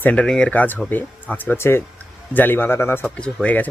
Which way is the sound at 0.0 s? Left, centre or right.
Centre.